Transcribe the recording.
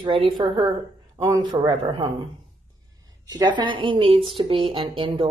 Ready for her own forever home. She definitely needs to be an indoor.